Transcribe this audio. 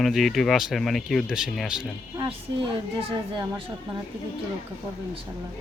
যে ইউটিউবে আসলেন, মানে কি উদ্দেশ্যে নিয়ে আসলেন? আসছি এই উদ্দেশ্যে যে আমার সৎমানার থেকে একটু রক্ষা করবে ইনশাল্লাহ।